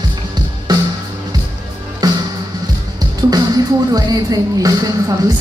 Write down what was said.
ทุกคำที่พูดไว้ในเพลงนี้เป็นความรู้